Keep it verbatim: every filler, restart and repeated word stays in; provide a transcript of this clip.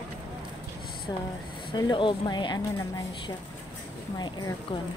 So, sa loob may ano naman siya, may aircon.